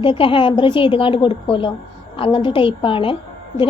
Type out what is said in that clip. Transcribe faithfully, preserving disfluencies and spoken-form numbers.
ഇതൊക്കെ ഹാമ്പർ ചെയ്ത് കാണ്ട് കൊടുക്കുമല്ലോ, അങ്ങനത്തെ ടൈപ്പാണ്. ഇതിന്.